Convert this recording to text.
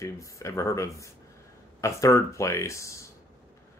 If you've ever heard of A Third Place.